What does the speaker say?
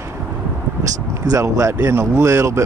Just because that'll let in a little bit